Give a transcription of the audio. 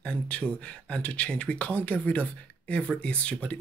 and to change. We can't get rid of every history, but it